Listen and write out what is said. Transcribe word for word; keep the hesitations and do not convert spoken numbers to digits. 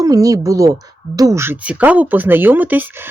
Мені було дуже цікаво познайомитись.